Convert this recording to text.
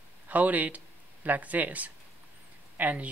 Hold it like this and